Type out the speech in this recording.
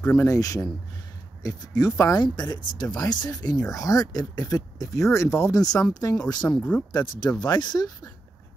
Discrimination. If you find that it's divisive in your heart, if you're involved in something or some group that's divisive,